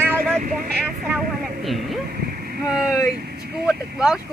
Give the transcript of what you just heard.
ដូចជាហាស្រូវហ្នឹង ហើយឈួតទឹកបង។